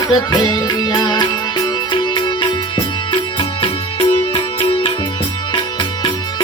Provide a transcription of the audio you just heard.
ખેલિયા.